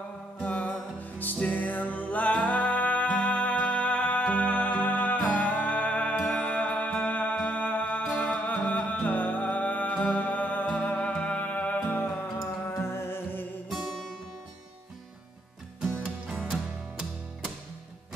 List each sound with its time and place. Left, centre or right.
0.4 s music: left
12.7 s music: left